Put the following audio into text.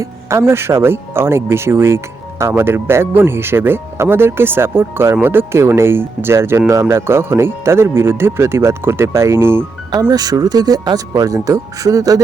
আমরা সবাই অনেক বেশি উইক। আমাদের ব্যাকবোন হিসেবে আমাদেরকে সাপোর্ট করার মতো কেউ নেই, যার জন্য আমরা কখনোই তাদের বিরুদ্ধে প্রতিবাদ করতে পারিনি। আমরা শুরু থেকে আজ পর্যন্ত শুধু তাদের।